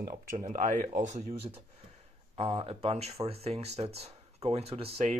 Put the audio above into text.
An option, and I also use it a bunch for things that go into the same.